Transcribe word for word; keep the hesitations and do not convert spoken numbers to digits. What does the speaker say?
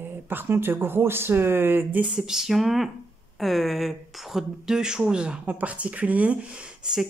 Par contre, grosse déception euh, pour deux choses en particulier, c'est